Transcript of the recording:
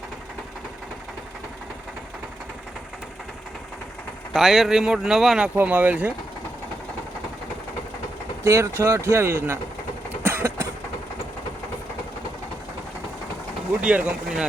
Tyre remote નવા નાખવામાં આવેલ છે, 13/6/28ના, ગુડિયર કંપનીના.